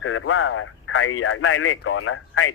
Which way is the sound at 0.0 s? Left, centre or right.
Left.